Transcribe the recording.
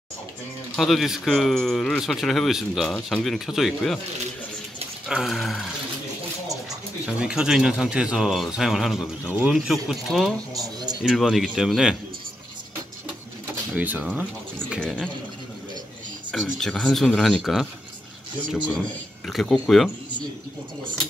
하드디스크를 설치를 해보겠습니다. 장비는 켜져 있고요. 장비 켜져 있는 상태에서 사용을 하는 겁니다. 오른쪽부터 1번이기 때문에 여기서 이렇게 제가 한 손으로 하니까 조금 이렇게 꽂고요.